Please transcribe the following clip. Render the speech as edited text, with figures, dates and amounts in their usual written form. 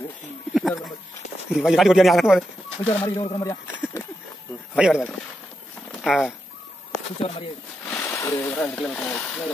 காட்டி கொட்டியா? குளிச்சு வர மாதிரி, ஒரு மாதிரியா? பையன். ஆ. குளிச்சு வர மாதிரி. ஒரு 2 கிலோமீட்டர்.